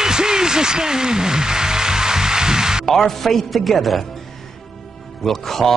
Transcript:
In Jesus' name. Our faith together will cause.